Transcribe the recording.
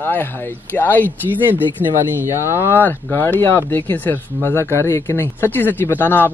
हाय हाय, क्या ही चीजें देखने वाली हैं यार। गाड़ी आप देखें, सिर्फ मजा कर रही है कि नहीं, सच्ची सच्ची बताना आप।